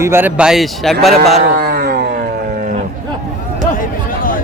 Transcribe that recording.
দুইবারে 22, একবারে 12।